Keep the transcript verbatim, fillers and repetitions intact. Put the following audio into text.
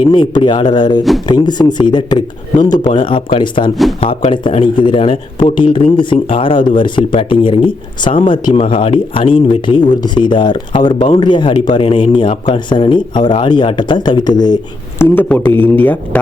என்ன இப்படி ஆடுறாரு? ரிங்கு சிங் செய்த ட்ரிக், நொந்து போன ஆப்கானிஸ்தான். ஆப்கானிஸ்தான் அணிக்கு எதிரான போட்டியில் ரிங்கு சிங் ஆறாவது வரிசையில் பேட்டிங் இறங்கி சாமர்த்தியமாக ஆடி அணியின் வெற்றியை உறுதி செய்தார். அவர் பவுண்டரியாக அடிப்பார் என எண்ணிய ஆப்கானிஸ்தான் அணி அவர் ஆடிய ஆட்டத்தால் தவித்தது. இந்த போட்டியில் இந்தியா.